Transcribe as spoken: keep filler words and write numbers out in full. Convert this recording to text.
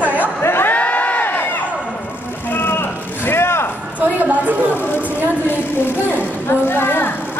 네! 저희가 마지막으로 들려드릴 곡은 뭘까요?